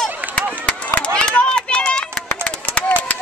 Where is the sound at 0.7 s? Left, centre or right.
Left.